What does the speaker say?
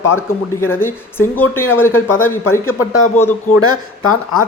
பார்க்க முடிகிறது. செங்கோட்டையன் அவர்கள் பதவி பறிக்கப்பட்ட போது கூட தான்.